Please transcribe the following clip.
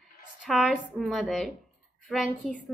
Star's mother, Frankie.